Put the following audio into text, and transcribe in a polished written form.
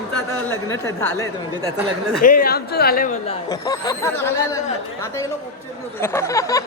आता लग्न झालंय, म्हणजे त्याचं लग्न हे आमचं झालंय मला. आता हे लोक.